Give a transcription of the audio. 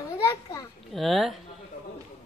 হ্যাঁ।